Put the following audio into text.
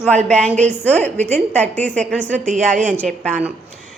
12 bangles within 30 సెకండ్స్లో తీయాలి అని చెప్పాను.